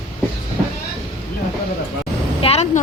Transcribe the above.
ಯಾರಂತ.